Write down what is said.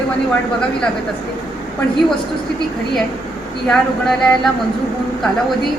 वाट बघावी लागत असते, पण ही वस्तुस्थिती खरी आहे की या रुग्णालयाला मंजूर होऊन कालावधी.